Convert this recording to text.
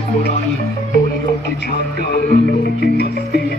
पुरानी होलियों की झांका, रंगों की मस्ती।